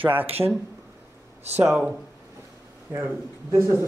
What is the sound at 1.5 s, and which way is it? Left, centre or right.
Speech, right.